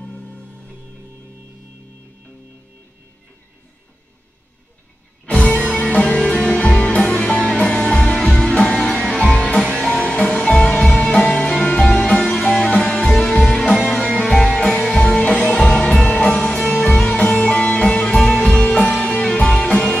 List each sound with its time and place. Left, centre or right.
0.2 s music: left
5.2 s music: left
6.6 s music: left
15.5 s music: centre
18.5 s music: left